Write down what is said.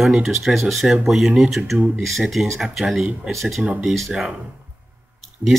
Don't need to stress yourself, but you need to do the settings, actually a setting of this. This